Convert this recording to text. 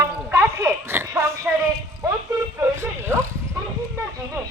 কাঠের সংসারের অতি প্রয়োজনীয় বিভিন্ন জিনিস।